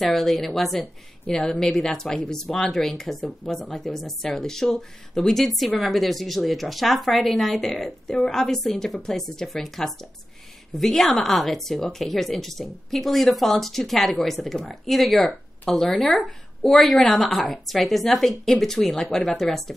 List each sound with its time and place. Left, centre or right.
0.0 s speech: centre
1.2 s speech: centre